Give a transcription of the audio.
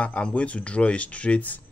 I'm going to draw a straight